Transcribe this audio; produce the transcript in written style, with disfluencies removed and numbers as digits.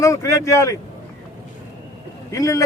Create చేయాలి. ఇల్లు.